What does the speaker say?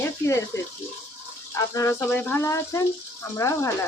ফিরে এসেছি। আপনারা সবাই ভালো আছেন, আমরাও ভালো।